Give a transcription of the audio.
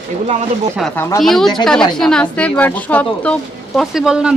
এগুলো আমাদের বসে আছে, আমরা হিউজ কালেকশন আছে, বাট সব তো পসিবল না।